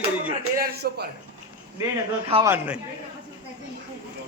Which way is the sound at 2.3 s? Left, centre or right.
Centre.